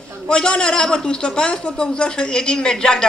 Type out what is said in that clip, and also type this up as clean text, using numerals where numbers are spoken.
Ојдоа на работа у стопанството, зашо един меджак да